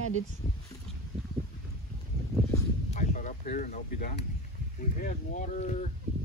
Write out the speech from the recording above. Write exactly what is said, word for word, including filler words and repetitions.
Yeah, it's Pipe it up here and they'll be done. We had water.